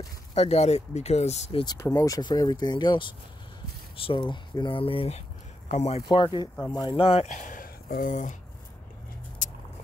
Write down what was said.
I got it because it's promotion for everything else. So, you know what I mean? I might park it, I might not.